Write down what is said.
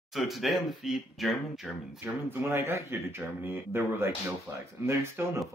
So today on the feed, Germans, Germans, Germans. When I got here to Germany, there were like no flags, and there's still no flags.